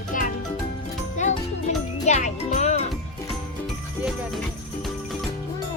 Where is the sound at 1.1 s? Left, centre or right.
Left.